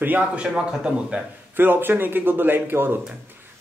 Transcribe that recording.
फिर यहाँ क्वेश्चन वहां खत्म होता है, फिर ऑप्शन एक एक दो दो लाइन के और होते हैं।